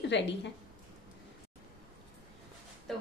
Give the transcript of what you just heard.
Ready है। तो।